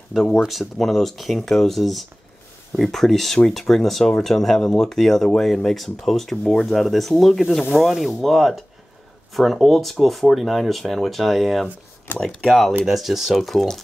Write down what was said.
That works at one of those Kinkos is be pretty sweet to bring this over to him, have him look the other way and make some poster boards out of this. Look at this Ronnie Lott for an old school 49ers fan, which I am. Like, golly, that's just so cool.